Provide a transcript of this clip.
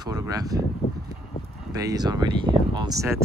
Photograph bay is already all set.